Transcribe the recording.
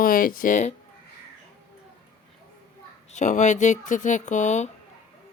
হয়েছে। সবাই দেখতে থাকো।